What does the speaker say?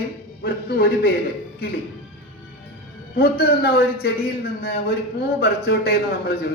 ഇവർക്ക് ഒരു പേര് കിളി. പൂത്തു നിന്ന ഒരു ചെടിയിൽ നിന്ന് ഒരു പൂ പറിച്ചോട്ടെ എന്ന് നമ്മൾ ചോദിച്ചു.